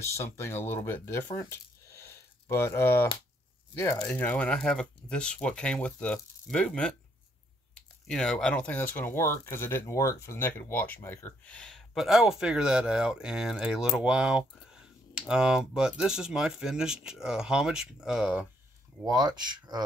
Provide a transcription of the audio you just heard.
Something a little bit different. But yeah, you know, and I have this what came with the movement. You know, I don't think that's going to work because it didn't work for the Naked Watchmaker. But I will figure that out in a little while. But this is my finished homage watch.